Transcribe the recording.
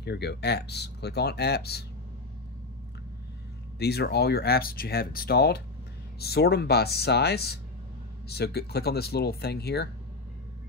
Here we go, apps. Click on apps. These are all your apps that you have installed. Sort them by size. So click on this little thing here.